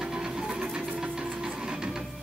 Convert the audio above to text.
(no speech)